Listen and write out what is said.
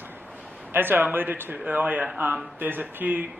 As I alluded to earlier, there's a few